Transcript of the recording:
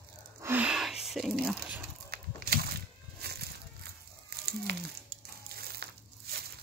Ay, señor.